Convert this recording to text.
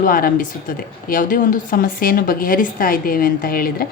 ಆರಂಭಿಸುತ್ತದೆ. ಯಾವುದೇ ಒಂದು ಸಮಸ್ಯೆಯನ್ನು ಬಗೆಹರಿಸ್ತಾ ಇದ್ದೇವೆ ಅಂತ ಹೇಳಿದರೆ.